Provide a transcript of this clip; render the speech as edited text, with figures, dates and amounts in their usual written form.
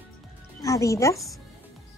Adidas.